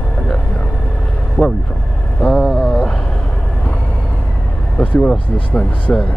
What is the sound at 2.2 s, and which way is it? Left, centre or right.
Vehicle, centre.